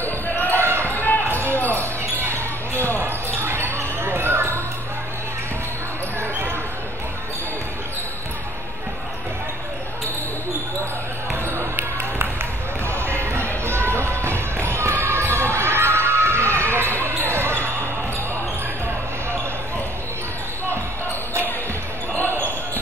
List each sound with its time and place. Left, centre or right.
0.5 s basketball bounce: right
0.9 s basketball bounce: left
2.3 s basketball bounce: right
12.0 s basketball bounce: right
13.7 s music: right
16.3 s basketball bounce: left
16.6 s basketball bounce: right